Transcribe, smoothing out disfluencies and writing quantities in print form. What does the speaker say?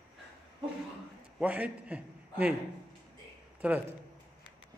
واحد، اثنين، ثلاثة.